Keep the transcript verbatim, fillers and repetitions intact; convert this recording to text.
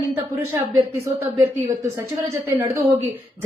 ನಿಂತ ಪುರುಷ ಅಭ್ಯರ್ಥಿ, ಸೋತ ಅಭ್ಯರ್ಥಿ ಇವತ್ತು ಸಚಿವರ ಜೊತೆ ನಡೆದು ಹೋಗಿ.